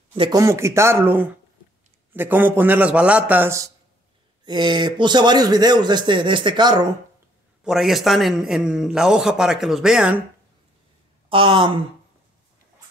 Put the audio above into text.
De cómo quitarlo, de cómo poner las balatas. Puse varios videos de este carro. Por ahí están en la hoja para que los vean.